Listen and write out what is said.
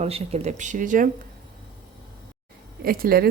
Şəkildə pişireceğim. Etləri.